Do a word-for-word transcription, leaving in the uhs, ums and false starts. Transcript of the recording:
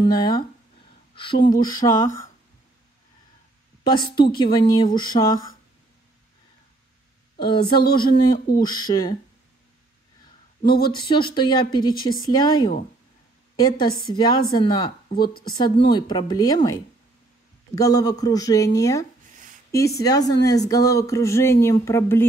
Шум в ушах, постукивание в ушах, заложенные уши. Но вот все, что я перечисляю, это связано вот с одной проблемой головокружения и связанные с головокружением проблемы.